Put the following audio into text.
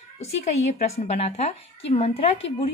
उसी का ये प्रश्न बना था कि मंथरा की बुरी।